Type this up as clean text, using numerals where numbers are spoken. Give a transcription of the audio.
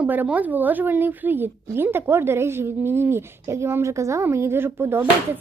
Беремо зволожувальний флюїд. Він також, до речі, від Мінімі. Як я вам вже казала, мені дуже подобається.